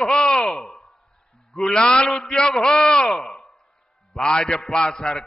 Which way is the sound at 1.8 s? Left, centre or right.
Centre.